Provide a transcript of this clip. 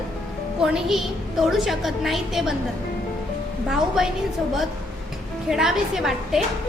कोणीही तोडू शकत नाही ते बंधन. भाऊ बहिणींसोबत खेळावेसे वाटते.